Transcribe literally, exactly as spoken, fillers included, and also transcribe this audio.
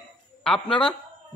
আপনারা।